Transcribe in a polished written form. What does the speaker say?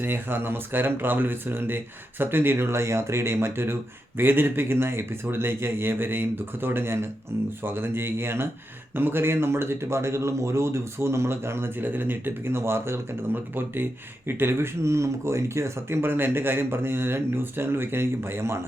സ്നേഹ നമസ്കാരം. Travel with സുനുവിന്റെ സത്യം തേടിയുള്ള യാത്രയുടെ മറ്റൊരു വേദനിപ്പിക്കുന്ന എപ്പിസോഡിലേക്ക് ഏവരെയും ദുഃഖത്തോടെ ഞാൻ സ്വാഗതം ചെയ്യുകയാണ്. നമുക്കറിയാം, നമ്മുടെ ചുറ്റുപാടുകളിലും ഓരോ ദിവസവും നമ്മൾ കാണുന്ന ചില ചില ഞെട്ടിപ്പിക്കുന്ന വാർത്തകൾ കണ്ട് നമ്മൾക്കിപ്പോൾ ഈ ടെലിവിഷൻ എനിക്ക് സത്യം പറഞ്ഞാൽ എന്റെ കാര്യം പറഞ്ഞു കഴിഞ്ഞാൽ ന്യൂസ് ചാനൽ വയ്ക്കാൻ എനിക്ക് ഭയമാണ്.